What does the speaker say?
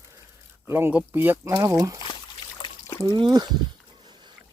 กล้องก็เปียกนะครับผม